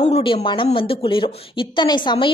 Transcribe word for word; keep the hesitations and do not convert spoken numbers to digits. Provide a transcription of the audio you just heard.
அவங்களுடைய மனம் வந்து குளிரும். இத்தனை சமயம்.